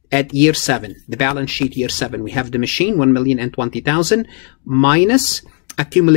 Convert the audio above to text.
At year 7, the balance sheet year 7, we have the machine, 1,020,000 minus accumulated.